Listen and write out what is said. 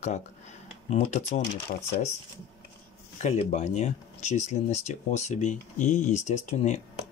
как мутационный процесс, колебания численности особей и естественный